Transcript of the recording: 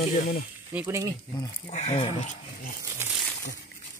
Mana? Nih kuning nih. Mana? Oh.